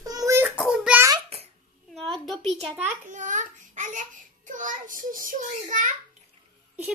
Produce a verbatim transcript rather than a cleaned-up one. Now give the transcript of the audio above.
Mój kubek? No, do picia, tak? No, ale to się sięga. I się